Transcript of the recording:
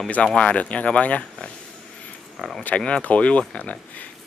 Mới ra hoa được nhé các bác nhé. Đấy. Nó tránh thối luôn. Đấy.